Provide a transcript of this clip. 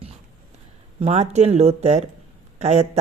Martin Luther, Kayatha.